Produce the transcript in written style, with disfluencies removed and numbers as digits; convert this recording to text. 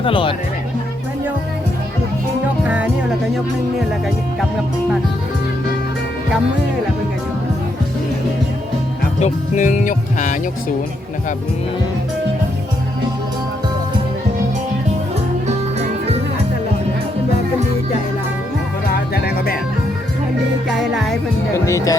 ตลอด มันยก5 นิ้วแล้วก็ยก1 นิ้วแล้วก็กำกับปัด กำมือแล้วเพิ่นก็ยก ยกหนึ่งยกหายกศูนย์นะครับ ตลอดนะเพิ่นว่าเพิ่นดีใจหลาย จะได้ก็แม่ เพิ่นดีใจหลายเพิ่น เป็นดีใจ